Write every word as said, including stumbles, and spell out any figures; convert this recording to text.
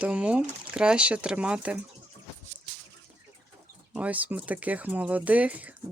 Тому краще тримати ось таких молодих.